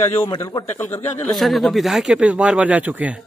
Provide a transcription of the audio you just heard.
आगे वो मेटल को टैकल करके आगे। सर ये तो विधायक के पास बार बार जा चुके हैं।